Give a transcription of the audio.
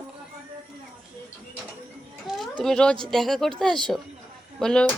তুমি রোজ দেখা করতে আসো? বলো।